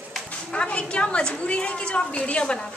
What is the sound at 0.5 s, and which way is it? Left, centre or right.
A woman's voice, left.